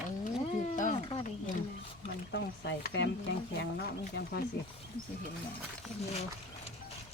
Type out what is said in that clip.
เออถูกต้อง พ่อได้เห็นนะ มันต้องใส่แฟ้มแข็งๆเนาะมันจังพอสิ สิเห็นหน่อย อยู่